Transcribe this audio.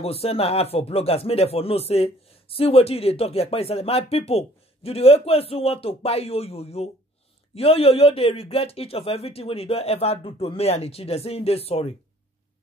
Go send her out for bloggers, make them for no say, see what you dey talk. My people, Judy Ekwensu want to buy yo yo yo. Yo yo yo, they regret each of everything when he don't ever do to me and the children, saying they sorry.